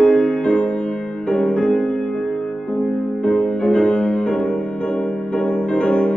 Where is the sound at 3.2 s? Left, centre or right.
Left.